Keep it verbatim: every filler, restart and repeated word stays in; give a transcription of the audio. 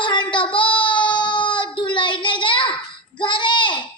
તો બધું લઈને ગયો ઘરે.